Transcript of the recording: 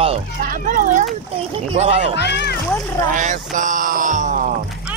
Ah, pero veo, te dije que Un clavado. Iba a jugar un buen rato. Eso.